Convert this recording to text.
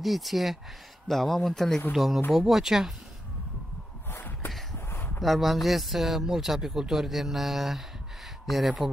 Ediție. Da, m-am întâlnit cu domnul Bobocea, dar v-am zis, mulți apicultori din Republica.